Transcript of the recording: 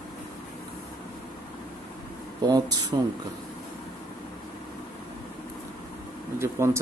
পদ সংখ্যা যে 50।